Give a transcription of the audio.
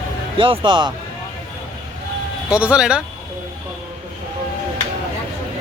কি অবস্থা? কত সাল এটা?